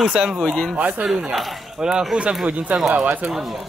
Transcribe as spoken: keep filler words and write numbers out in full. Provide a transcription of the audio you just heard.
护身符已经，我还侧录你啊！我的护身符已经阵亡，我还侧录你啊。